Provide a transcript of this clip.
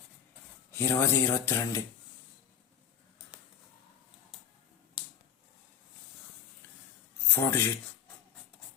20 22. 4 digit.